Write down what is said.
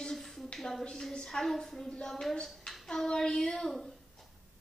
Fruit lover. He says, "Hello, fruit lovers. How are you?"